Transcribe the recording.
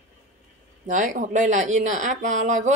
Đấy, hoặc đây là in app Loyverse.